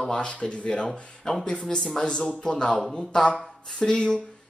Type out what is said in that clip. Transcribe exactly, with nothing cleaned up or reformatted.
Acho que é de verão. É um perfume assim mais outonal. Não tá frio.